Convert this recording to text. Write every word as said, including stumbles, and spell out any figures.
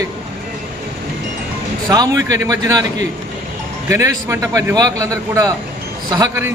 సామూహిక నిమజ్జనానికి గణేష్ మంటప నిర్వాహకులందరూ కూడా సహకరించి.